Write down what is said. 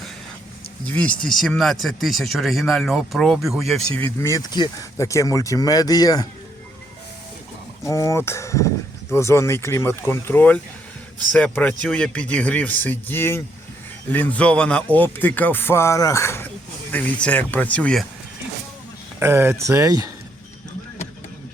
217 тисяч оригінального пробігу, є всі відмітки, таке мультимедія. От, двозонний клімат-контроль. Все працює, підігрів сидінь, лінзована оптика в фарах. Дивіться, як працює цей.